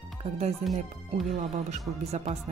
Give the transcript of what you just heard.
Когда Зейнеп увела бабушку в безопасное